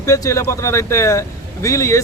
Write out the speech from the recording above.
repair చేయలేకపోతున్నారంటే వీళ్ళు ఏ